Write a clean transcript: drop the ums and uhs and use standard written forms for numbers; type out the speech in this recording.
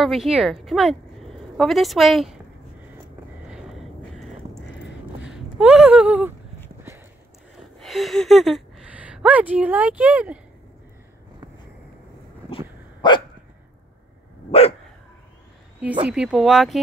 Over here. Come on. Over this way. Woo! What, do you like it? You see people walking?